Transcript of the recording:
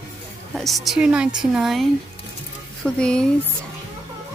That's 2.99 for these.